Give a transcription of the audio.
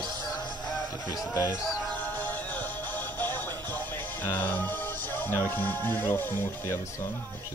Decrease the bass. Now we can move it off more to the other side, which